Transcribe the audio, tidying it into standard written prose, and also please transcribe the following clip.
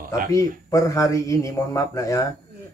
Tapi per hari ini, mohon maaf nak ya.